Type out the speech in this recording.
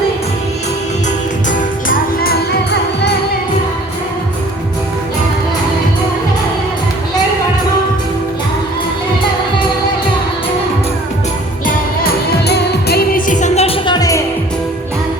എല്ലാവരും പാടാമോ? കൈവീശി സന്തോഷത്തോടെ.